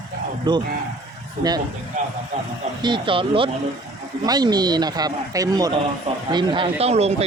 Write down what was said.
ดู เนี่ย ที่จอดรถ ไม่มีนะครับเต็มหมด ริมทางต้องลงไป